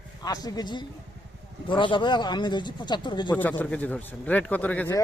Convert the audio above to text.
80 KG ধরা যাবে, আমি ধরছি 75 কেজি। 75 কেজি ধরছেন। রেট কত রেখেছে?